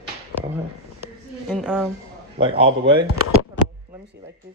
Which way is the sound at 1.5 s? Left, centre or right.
Centre.